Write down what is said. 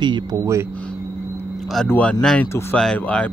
People weh a do a 9 to 5 or